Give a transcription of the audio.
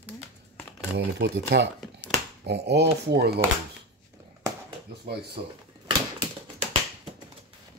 I'm going to put the top on all four of those, just like so.